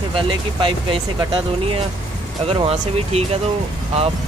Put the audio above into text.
पहले कि पाइप कहीं से कटा तो नहीं है। अगर वहाँ से भी ठीक है तो आप।